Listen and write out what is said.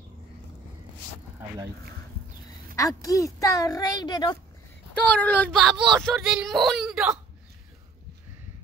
Habla ahí. Aquí está el rey de todos los babosos del mundo.